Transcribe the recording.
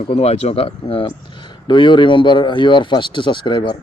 നമുക്കൊന്ന് വായിച്ചു നോക്കാം. Do you remember your first subscriber?